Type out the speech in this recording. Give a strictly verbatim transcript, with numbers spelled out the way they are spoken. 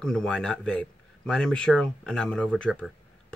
Welcome to Why Not Vape. My name is Cheryl, and I'm an overdripper.